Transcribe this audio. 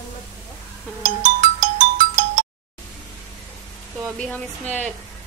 तो अभी हम इसमें।